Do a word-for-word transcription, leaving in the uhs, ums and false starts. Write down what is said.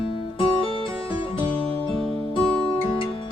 (no speech)